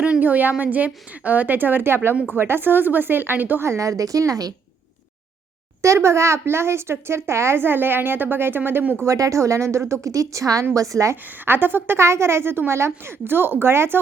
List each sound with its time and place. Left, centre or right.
0.0 s a woman's voice: right
3.7 s speech: right
5.8 s a woman's voice: right
9.0 s speech: right
11.4 s a woman's voice: right